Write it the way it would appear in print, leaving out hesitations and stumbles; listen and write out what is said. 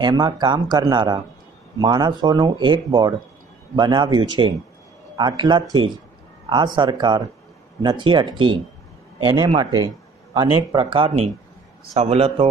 એમાં કામ કરનારા માણસોનું એક બોર્ડ બનાવ્યું છે. આટલાથી જ આ સરકાર નથી અટકી. એને માટે અનેક પ્રકારની સવલતો.